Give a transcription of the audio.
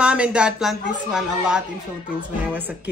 Mom and Dad plant this one a lot in Philippines when I was a kid.